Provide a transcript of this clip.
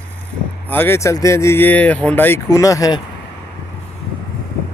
आगे चलते हैं जी, ये होंडाई कोना है।